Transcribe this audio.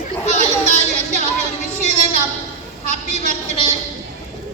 എന്തായാലും എന്റെ വക ഒരു വിഷ് ചെയ്തേക്കാം. Happy birthday.